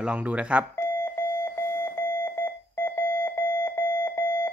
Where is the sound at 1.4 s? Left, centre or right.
Left.